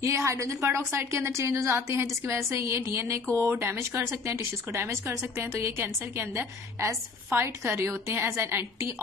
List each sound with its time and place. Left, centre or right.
0.0 s a woman's voice: right